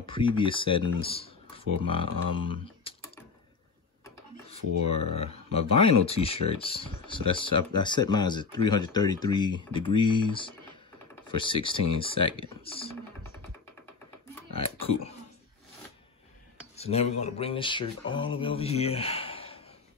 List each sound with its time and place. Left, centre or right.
0.0 s speech: centre
16.7 s speech: left